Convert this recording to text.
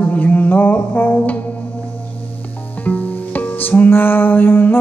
You know. So now you know.